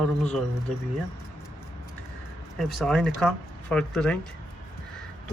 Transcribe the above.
Yavrumuz var burada büyüyen. Hepsi aynı kan, farklı renk.